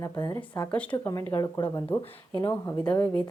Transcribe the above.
ಏನಪ್ಪ ಅಂದರೆ ಸಾಕಷ್ಟು ಕಮೆಂಟ್ಗಳು ಕೂಡ ಬಂದು ಏನೋ ವಿಧವೆ ವೇತನ.